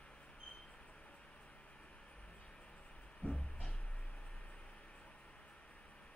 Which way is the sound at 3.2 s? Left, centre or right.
Left.